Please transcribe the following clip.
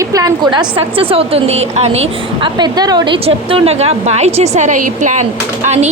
Plan కూడా success అవుతుంది అని ఆ పెద్ద రౌడీ చెప్తుండగా, బాయ్ చేశారా ఈ ప్లాన్ అని.